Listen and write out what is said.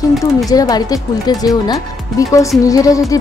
কিন্তু নিজেরা বাড়িতে খুলতে যেও না, because নিজেরা যদি